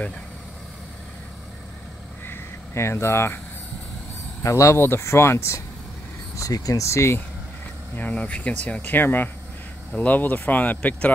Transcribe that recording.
And I leveled the front so you can see. I don't know if you can see on camera. I leveled the front. I picked it